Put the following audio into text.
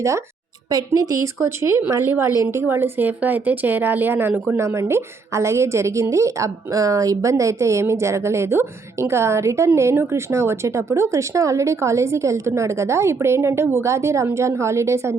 మీద పెట్ని తీసుకొచ్చి మళ్ళీ వాళ్ళ ఇంటికి వాళ్ళు సేఫ్గా అయితే చేరాలి అని అనుకున్నామండి. అలాగే జరిగింది. ఇబ్బంది అయితే ఏమీ జరగలేదు. ఇంకా రిటర్న్ నేను కృష్ణ వచ్చేటప్పుడు, కృష్ణ ఆల్రెడీ కాలేజీకి వెళ్తున్నాడు కదా, ఇప్పుడు ఏంటంటే ఉగాది రంజాన్ హాలిడేస్ అని.